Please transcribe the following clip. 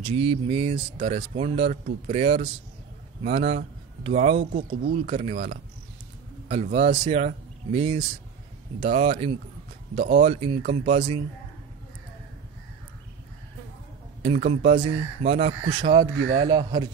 Mujib means the responder to prayers, माना दुआओं को कबूल करने वाला। Al-Wasi' means the all encompassing, माना कुशादगी वाला हर।